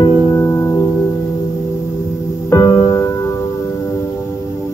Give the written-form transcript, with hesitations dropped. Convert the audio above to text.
(no speech)